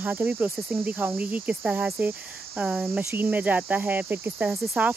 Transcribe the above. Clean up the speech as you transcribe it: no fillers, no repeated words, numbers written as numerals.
वहाँ के भी प्रोसेसिंग दिखाऊंगी कि किस तरह से मशीन में जाता है, फिर किस तरह से साफ़।